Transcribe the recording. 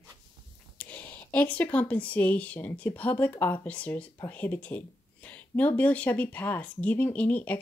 Extra compensation to public officers prohibited. No bill shall be passed giving any